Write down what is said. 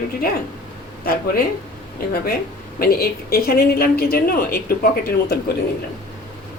রুটিটা। তারপরে এভাবে মানে এখানে নিলাম কি জন্য, একটু পকেটের মতন করে নিলাম।